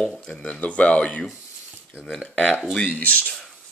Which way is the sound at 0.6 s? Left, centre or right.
Left.